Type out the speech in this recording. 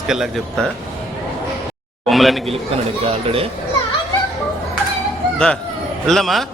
వెళ్ళాక చెప్తా. బొమ్మలన్నీ గెలుపుతున్నాడు ఇంకా ఆల్రెడీ. దా వెళ్దామా?